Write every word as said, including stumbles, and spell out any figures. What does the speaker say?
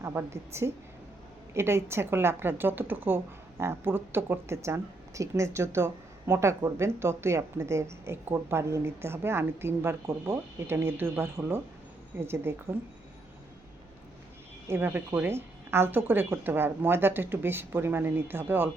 আবার দিচ্ছি। এটা ইচ্ছা করলে আপনারা যতটুকু পুরুত্ব করতে চান, থিকনেস যত মোটা করবেন ততই আপনাদের এই কোট বাড়িয়ে নিতে হবে। আমি তিনবার করব, এটা নিয়ে দুইবার হলো। এই যে দেখুন, এভাবে করে আলতো করে করতে হবে। আর ময়দাটা একটু বেশি পরিমাণে নিতে হবে, অল্প।